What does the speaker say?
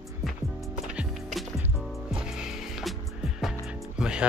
Masyado.